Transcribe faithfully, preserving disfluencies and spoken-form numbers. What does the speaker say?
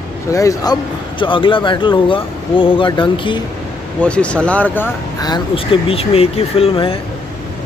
तो गाइस, अब जो अगला बैटल होगा वो होगा डंकी वर्सेस सलार का, एंड उसके बीच में एक ही फिल्म है।